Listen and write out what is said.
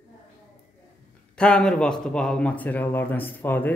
Təmir vaxtı bahalı materiallardan istifadə.